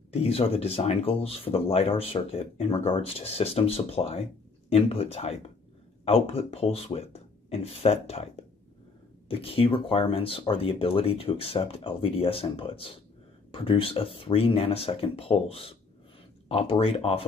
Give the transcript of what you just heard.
These are the design goals for the LiDAR circuit in regards to system supply, input type, output pulse width, and FET type. The key requirements are the ability to accept LVDS inputs, produce a 3 nanosecond pulse, operate off